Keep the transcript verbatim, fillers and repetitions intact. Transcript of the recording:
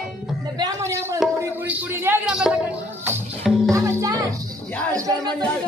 இந்த பேமானி குடி குடி குடி நேக்கிற. யார் பேமானி யார்?